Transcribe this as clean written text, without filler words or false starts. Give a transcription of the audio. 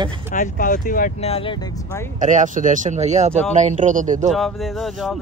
आज पावती बांटने वाले डेक्स भाई। अरे आप सुदर्शन भैया, आप अपना इंट्रो तो दे दो। जॉब दे दो, जॉब।